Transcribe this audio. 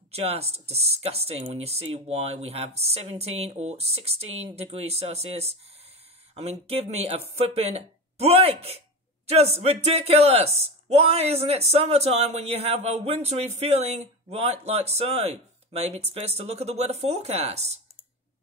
Just disgusting when you see why we have 17 or 16 degrees Celsius. I mean, give me a flippin' break! Just ridiculous! Why isn't it summertime when you have a wintry feeling right like so? Maybe it's best to look at the weather forecast.